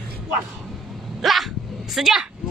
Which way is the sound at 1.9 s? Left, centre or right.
Centre.